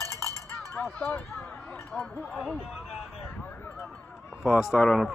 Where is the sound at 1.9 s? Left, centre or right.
Centre.